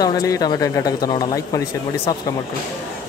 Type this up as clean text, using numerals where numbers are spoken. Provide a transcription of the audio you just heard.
Tomato enter ಆಗುತ್ತೆ ನೋಡೋಣ. Like ಮಾಡಿ, ಶೇರ್ ಮಾಡಿ, ಸಬ್ಸ್ಕ್ರೈಬ್ ಮಾಡ್ಕೊಳ್ಳಿ.